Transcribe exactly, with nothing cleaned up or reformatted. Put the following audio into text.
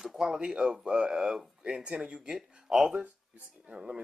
The quality of, uh, of antenna you get, all this. You see, let me.